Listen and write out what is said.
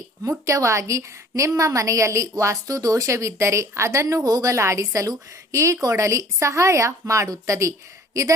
ಮುಖ್ಯವಾಗಿ ನಿಮ್ಮ ಮನೆಯಲ್ಲಿ ವಾಸ್ತು ದೋಷವಿದ್ದರೆ ಅದನ್ನು ಹೋಗಲಾಡಿಸಲು ಈ ಕೊಡಲಿ ಸಹಾಯ ಮಾಡುತ್ತದೆ. ಇದರ.